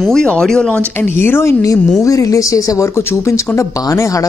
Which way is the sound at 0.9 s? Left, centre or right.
Left.